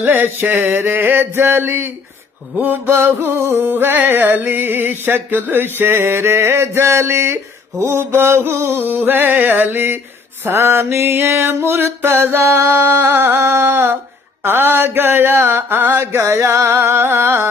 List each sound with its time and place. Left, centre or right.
0.0 s music: right